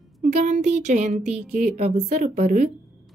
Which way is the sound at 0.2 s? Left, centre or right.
Right.